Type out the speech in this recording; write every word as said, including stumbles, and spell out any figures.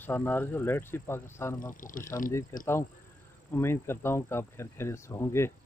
जो let see Pakistan में आपको खुश आमदीद कहता हूँ। उम्मीद करता हूँ कि आप खैर खैरियत से होंगे।